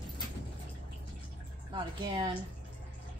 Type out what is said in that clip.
Not again.